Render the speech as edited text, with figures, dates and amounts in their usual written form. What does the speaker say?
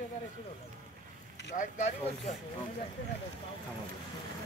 गाडी.